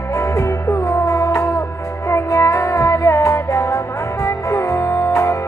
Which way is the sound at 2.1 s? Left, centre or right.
Left.